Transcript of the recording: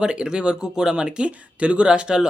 20 వరకు కూడా మనకి తెలుగు రాష్ట్రాల్లో.